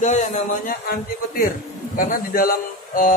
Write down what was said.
Ada yang namanya anti petir, karena di dalam